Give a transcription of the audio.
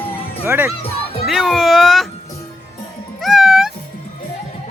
ઘડે દીવું.